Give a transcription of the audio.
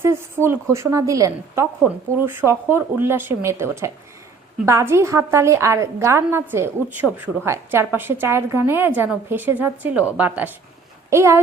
Successful ঘোষণা দিলেন, তখন পুরো শহর উল্লাসে মেতে ওঠে। বাজি, হাততালি আর গান নাচে উৎসব শুরু হয়। চারপাশে চায়ের ঘ্রাণে যেন ভেসে যাচ্ছিল বাতাস। এই।